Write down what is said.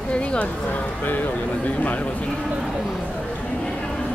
即係呢個。俾你度影影埋呢個先。嗯。